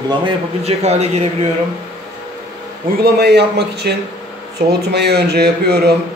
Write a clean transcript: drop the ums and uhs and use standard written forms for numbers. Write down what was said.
Uygulama yapabilecek hale gelebiliyorum. Uygulamayı yapmak için soğutmayı önce yapıyorum.